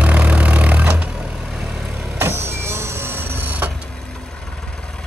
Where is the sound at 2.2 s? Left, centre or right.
Right.